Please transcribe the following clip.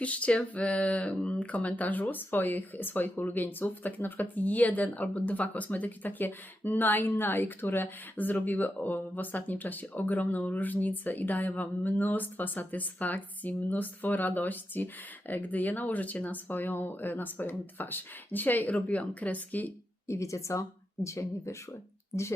Piszcie w komentarzu swoich ulubieńców, takie na przykład jeden albo dwa kosmetyki, takie naj, naj, które zrobiły w ostatnim czasie ogromną różnicę i dają Wam mnóstwo satysfakcji, mnóstwo radości, gdy je nałożycie na swoją twarz. Dzisiaj robiłam kreski i wiecie co? Dzisiaj mi wyszły. Dzisiaj